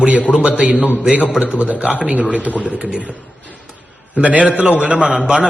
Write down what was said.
நம்முடைய குடும்பத்தை இன்னும் வேகப்படுத்துவதற்காக நீங்கள் உழைத்துக் கொண்டிருக்கின்றீர்கள். இந்த நேரத்தில் உங்களிடம் நான் அன்பான